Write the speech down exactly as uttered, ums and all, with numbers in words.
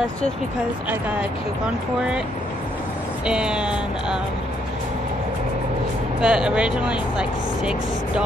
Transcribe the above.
That's just because I got a coupon for it, and um, but originally it's like six dollars.